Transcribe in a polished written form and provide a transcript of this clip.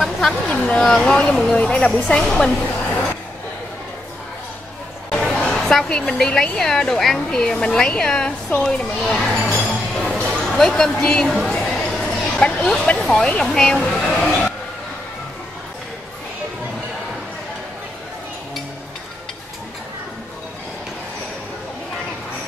Mắm thấm nhìn ngon nha mọi người. Đây là buổi sáng của mình. Sau khi mình đi lấy đồ ăn thì mình lấy xôi nè mọi người, với cơm chiên, bánh ướt, bánh hỏi, lòng heo.